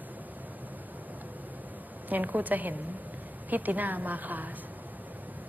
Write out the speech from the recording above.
งั้นครูจะเห็น พี่ตินามาคลาส